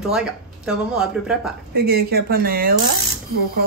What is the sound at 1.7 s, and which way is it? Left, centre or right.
Speech, right.